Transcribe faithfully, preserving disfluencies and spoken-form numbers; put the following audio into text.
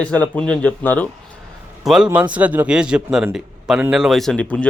వయసు గల పుంజు అని చెప్తున్నారు. ట్వెల్వ్ మంత్స్గా దీని ఒక ఏజ్ చెప్తున్నారండి. పన్నెండు నెలల వయసు అండి పుంజు.